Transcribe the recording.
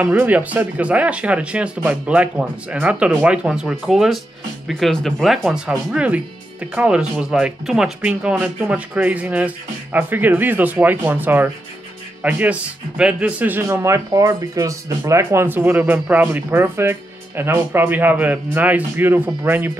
I'm really upset because I actually had a chance to buy black ones, and I thought the white ones were coolest because the black ones have really, the colors was like too much pink on it, too much craziness. I figured at least those white ones are, I guess, bad decision on my part because the black ones would have been probably perfect, and I would probably have a nice, beautiful, brand new.